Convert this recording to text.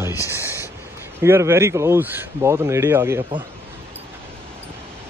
We are very close, بہت نیڑے آ گئے آپاں۔